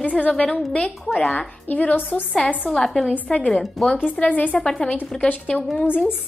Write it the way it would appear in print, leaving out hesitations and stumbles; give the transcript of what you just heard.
Eles resolveram decorar e virou sucesso lá pelo Instagram. Bom, eu quis trazer esse apartamento porque eu acho que tem alguns